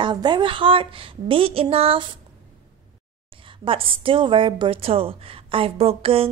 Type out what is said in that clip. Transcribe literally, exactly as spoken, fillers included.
Are very hard, big enough, but still very brittle. I've broken.